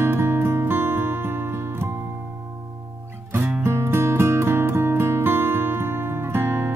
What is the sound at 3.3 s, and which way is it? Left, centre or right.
Music, right.